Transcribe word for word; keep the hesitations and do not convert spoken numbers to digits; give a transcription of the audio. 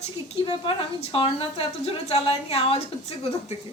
কি কি ব্যাপার, আমি ঝর্ণা তো এত জোরে চালাইনি, আওয়াজ হচ্ছে কোথা থেকে?